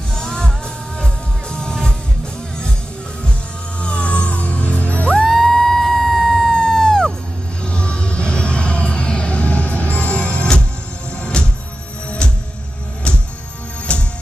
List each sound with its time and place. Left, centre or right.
0.2 s music: centre
3.8 s music: left
5.2 s music: centre
6.5 s a sound: centre
7.6 s music: left
13.9 s music: left